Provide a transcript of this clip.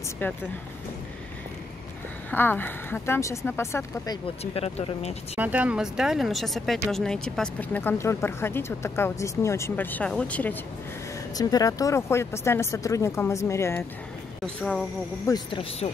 25. А там сейчас на посадку опять будут температуру мерить. Чемодан мы сдали, но сейчас опять нужно идти паспортный контроль проходить. Вот такая вот здесь не очень большая очередь. Температура ходит, постоянно сотрудникам измеряет. Слава богу, быстро все.